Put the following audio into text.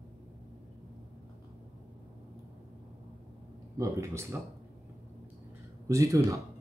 ما بين البصله وزيتونه.